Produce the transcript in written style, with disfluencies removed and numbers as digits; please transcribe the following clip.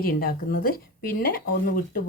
ഉണ്ടാക്കുന്നത്. പിന്നെ ഒന്ന് വിട്ടു.